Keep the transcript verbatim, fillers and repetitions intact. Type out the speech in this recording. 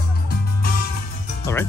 All right.